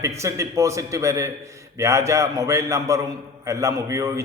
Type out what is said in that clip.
Fixed deposit വരെ വ്യാജ mobile നമ്പറും എല്ലാം ഉപയോഗിച്ച്.